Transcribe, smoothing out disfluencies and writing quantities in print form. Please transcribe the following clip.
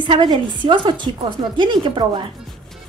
Sabe delicioso, chicos, lo tienen que probar.